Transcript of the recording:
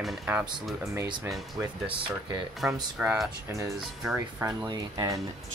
I'm in absolute amazement with this circuit from scratch and is very friendly and